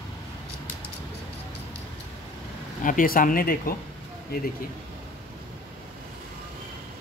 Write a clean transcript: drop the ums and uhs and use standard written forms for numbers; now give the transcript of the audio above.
आप ये सामने देखो, ये देखिए।